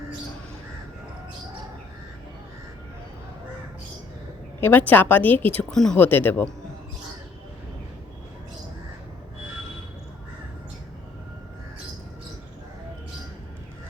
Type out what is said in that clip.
এবার চাপা দিয়ে কিছুক্ষণ হতে দেব।